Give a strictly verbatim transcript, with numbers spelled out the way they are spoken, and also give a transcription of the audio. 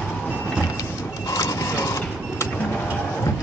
So.